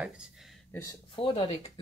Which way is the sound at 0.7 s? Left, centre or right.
Centre.